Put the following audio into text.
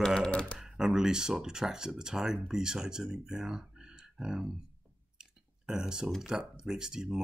Unreleased sort of tracks at the time, B-sides I think they are. So that makes it even more.